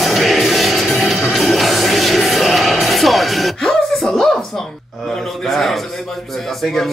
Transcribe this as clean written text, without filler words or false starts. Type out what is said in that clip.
Sorry. How is this a love song? We don't know what this is, so they must be saying I think it